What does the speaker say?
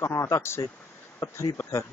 कहाँ तक से पत्थर ही पत्थर।